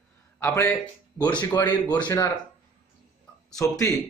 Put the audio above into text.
आपणे गोर शिकवाडी गोरसेनार सोबती।